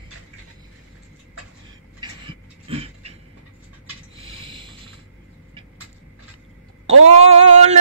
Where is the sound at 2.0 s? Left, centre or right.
Centre.